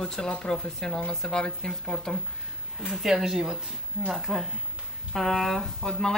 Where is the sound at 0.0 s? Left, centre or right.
Centre.